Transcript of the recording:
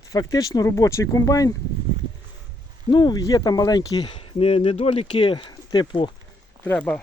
Фактично робочий комбайн. Ну, є там маленькі недоліки, типу, треба.